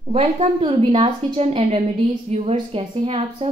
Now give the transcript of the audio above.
Welcome to Rubina's kitchen and remedies. Viewers, कैसे हैं आप सब?